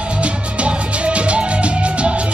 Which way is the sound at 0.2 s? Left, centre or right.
Right.